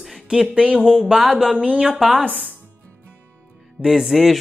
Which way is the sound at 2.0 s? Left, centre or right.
Centre.